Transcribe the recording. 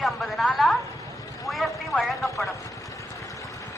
50 நாளா உயர்த்தி வழங்கப்படும்.